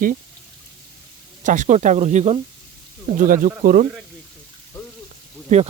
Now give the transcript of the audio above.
চাষ করতে আগ্রহীগণ যোগাযোগ করুন। প্রিয়।